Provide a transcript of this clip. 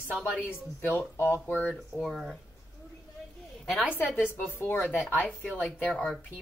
Somebody's built awkward or... And I said this before, that I feel like there are people.